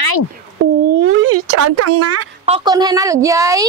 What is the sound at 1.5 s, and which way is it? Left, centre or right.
Speech, right.